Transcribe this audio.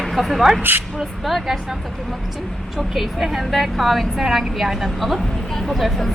Kafe var. Burası da gerçekten takılmak için çok keyifli. Hem de kahvenizi herhangi bir yerden alıp fotoğrafınızı